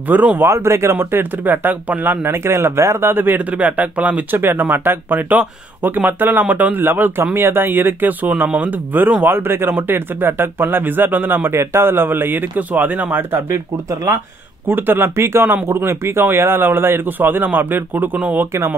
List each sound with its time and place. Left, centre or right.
0.1 s speech: right
0.4 s speech: right
0.9 s speech: right
2.2 s speech: right
4.4 s speech: right
14.7 s speech: right